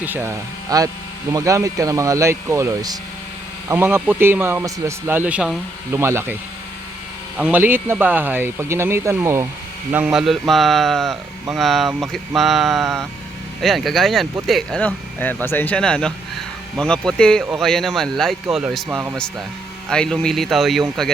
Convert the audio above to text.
Siya at gumagamit ka ng mga light colors, ang mga puti, mga kamaslas, lalo siyang lumalaki. Ang maliit na bahay, pag ginamitan mo ng ayan, kagaya niyan, puti, ano? Ayan, pasensya na, no? Mga puti o kaya naman light colors, mga kamasta, ay lumilitaw yung